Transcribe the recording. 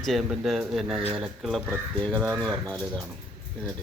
ചേമ്പിന്റെ പിന്നെ ഇലക്കുള്ള പ്രത്യേകത എന്ന് പറഞ്ഞാൽ ഇതാണ്.